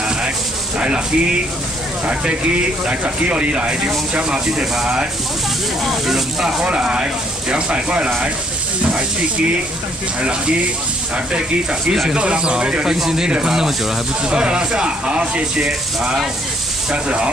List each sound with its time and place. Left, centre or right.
0.7 s speech: right
5.9 s speech: centre
6.6 s speech: right
12.1 s speech: right